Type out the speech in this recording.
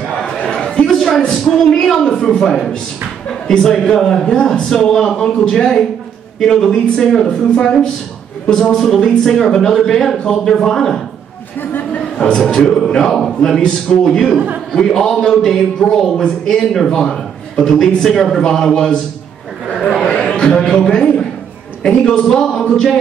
He was trying to school me on the Foo Fighters. He's like, yeah, so Uncle Jay, you know, the lead singer of the Foo Fighters, was also the lead singer of another band called Nirvana. I was like, dude, no, let me school you. We all know Dave Grohl was in Nirvana, but the lead singer of Nirvana was Kurt Cobain. And he goes, well, Uncle Jay,